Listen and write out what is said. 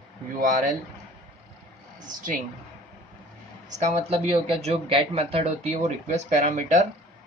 URL string. इसका मतलब ये हो गया जो गेट मेथड होती है वो रिक्वेस्ट पैरामीटर।